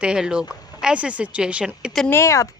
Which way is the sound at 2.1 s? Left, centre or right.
Left.